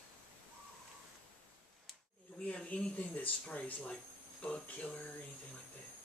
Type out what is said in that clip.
Do we have anything that sprays like bug killer or anything like that?